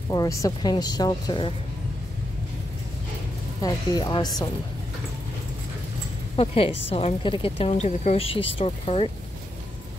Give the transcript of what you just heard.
Or some kind of shelter. That'd be awesome. Okay, so I'm going to get down to the grocery store part.